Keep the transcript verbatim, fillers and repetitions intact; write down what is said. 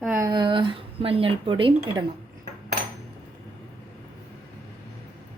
മഞ്ഞൾപ്പൊടിയും ഇടണം.